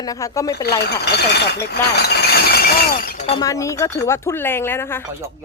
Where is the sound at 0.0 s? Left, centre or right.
Centre.